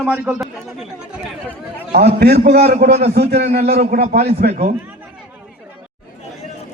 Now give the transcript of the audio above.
ಮಾಡಿಕೊಳ್ತಾ ಆ ತೀರ್ಪುಗಾರರು ಕೊಡುವಂತ ಸೂಚನೆಯನ್ನೆಲ್ಲರೂ ಕೂಡ ಪಾಲಿಸಬೇಕು.